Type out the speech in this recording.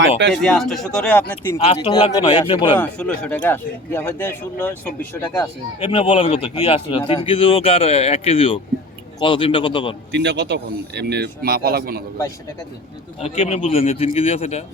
KG 800 করে আপনি 3 KG. 800 লাগবে না, এমনি বলেন। 1600 টাকা আসে, ইয়া হয়তো 1600-2400 টাকা আসে। এমনি বলেন কত কি আসছে? 3 কেজি হোক আর 1 কেজি হোক, কত তিনটা কত কোন? তিনটা কতক্ষণ এমনি মাপা লাগবে না তোকে? 2200 টাকা দিয়ে। আর কেমনি বুঝলেন যে 3 কেজি আছে এটা?